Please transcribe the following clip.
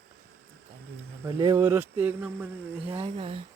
भले वो रस्ते एक नंबर हे आहे का?